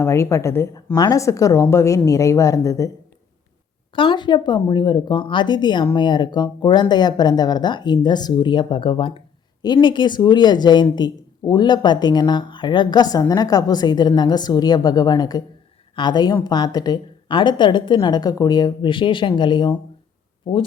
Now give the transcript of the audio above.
வழிபட்டது மனசுக்கு ரொம்பவே நிறைவாக இருந்தது. காஷ்யப்ப முனிவருக்கும் அதிதி அம்மையாருக்கும் குழந்தையாக பிறந்தவர் தான் இந்த சூரிய பகவான். இன்றைக்கி சூரிய ஜெயந்தி. உள்ளே பார்த்தீங்கன்னா அழகாக சந்தனக்காப்பு செய்திருந்தாங்க சூரிய பகவானுக்கு. அதையும் பார்த்துட்டு அடுத்தடுத்து நடக்கக்கூடிய விசேஷங்களையும் பூஜை.